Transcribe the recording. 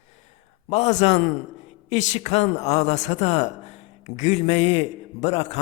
Bazen içi kan ağlasa da gülmeyi bırakamaz.